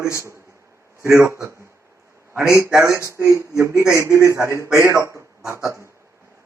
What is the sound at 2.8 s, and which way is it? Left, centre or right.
A man's voice, right.